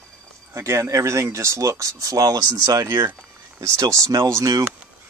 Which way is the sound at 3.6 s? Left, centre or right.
Right.